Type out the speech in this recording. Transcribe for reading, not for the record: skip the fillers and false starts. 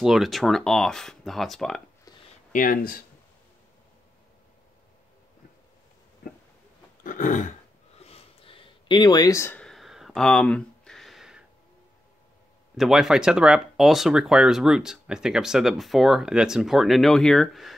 Slow to turn off the hotspot. And anyways, the Wi-Fi Tether app also requires root. I think I've said that before. That's important to know here.